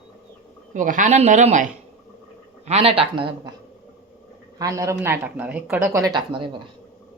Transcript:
बघा, हा ना नरम आहे, हा नाही टाकणार आहे बघा, हा नरम नाही टाकणार, हे कडकवाले टाकणार आहे बघा.